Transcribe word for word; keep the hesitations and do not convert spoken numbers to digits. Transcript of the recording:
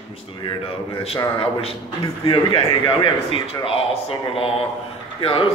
We're still here though, man. Sean, I wish, you know, we got to hang out. We haven't seen each other all summer long. You know, it was.